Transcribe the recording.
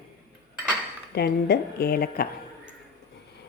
2 ഏലക്ക.